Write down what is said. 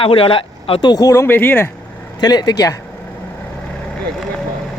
ผู้เดียวละเอาตู้คู่ลงเวทีน่ะเทเลตะเกีย